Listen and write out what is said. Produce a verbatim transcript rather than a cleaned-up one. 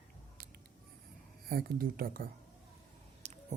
এক দু টাকা।